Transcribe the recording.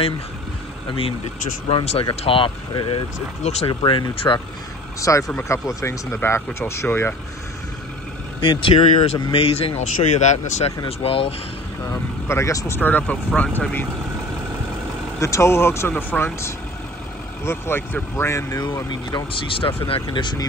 I mean, it just runs like a top. It looks like a brand new truck, aside from a couple of things in the back, which I'll show you. The interior is amazing. I'll show you that in a second as well. But I guess we'll start up up front. I mean, the tow hooks on the front look like they're brand new. I mean, you don't see stuff in that condition.